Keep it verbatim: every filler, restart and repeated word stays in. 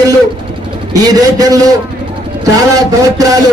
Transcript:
ఈ దేశంలో చాలా సంవత్సరాలు.